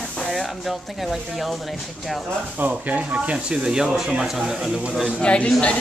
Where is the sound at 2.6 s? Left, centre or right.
Right.